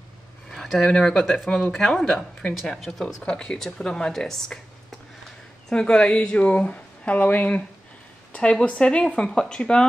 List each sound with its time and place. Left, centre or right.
0.5 s speech: centre
3.2 s speech: centre
5.7 s speech: centre